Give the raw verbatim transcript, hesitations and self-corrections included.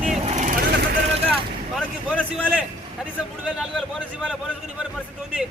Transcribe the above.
పండుగల సందర్భంగా మనకి బోనస్ ఇవ్వాలి, కనీసం మూడు వేలు నాలుగు వేలు బోనస్ ఇవ్వాలి. బోనస్ కూడా ఇవ్వని పరిస్థితి ఉంది.